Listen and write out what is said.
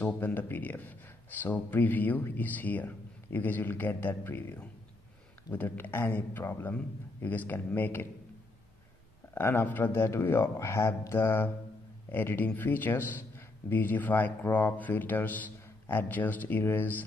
Open the PDF. So preview is here. You guys will get that preview without any problem. You guys can make it. And after that we have the editing features: beautify, crop, filters, adjust, erase.